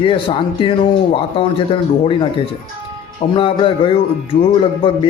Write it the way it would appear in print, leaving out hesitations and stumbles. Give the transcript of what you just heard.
જે શાંતિનું વાતાવરણ છે તેને ડહોળી નાખે છે. હમણાં આપણે ગયું જોયું લગભગ.